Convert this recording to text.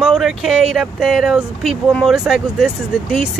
Motorcade up there, those people on motorcycles. This is the DC.